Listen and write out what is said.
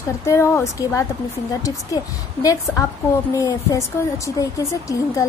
करते रहो। उसके बाद अपने फिंगर टिप्स के नेक्स्ट आपको अपने फेस को अच्छी तरीके से क्लीन कर।